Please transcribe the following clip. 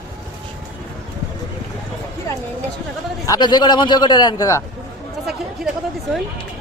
আপনি যে কটা মন যে কটা রাখেন কাকা। চাচা, ক্ষীরা কত দিছেন?